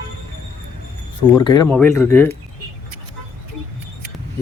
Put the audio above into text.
So ஒரு கையில் mobile இருக்குது.